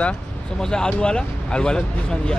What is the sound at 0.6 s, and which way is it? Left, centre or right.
Speech, centre.